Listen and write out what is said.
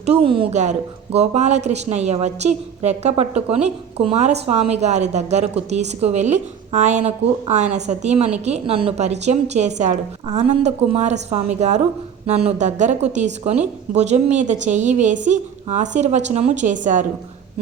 చుట్టూ మూగారు. గోపాలకృష్ణయ్య వచ్చి రెక్క పట్టుకొని కుమారస్వామిగారి దగ్గరకు తీసుకువెళ్ళి ఆయనకు, ఆయన సతీమణికి నన్ను పరిచయం చేశాడు. ఆనంద కుమారస్వామిగారు నన్ను దగ్గరకు తీసుకొని భుజం మీద చెయ్యి వేసి ఆశీర్వచనము చేశారు.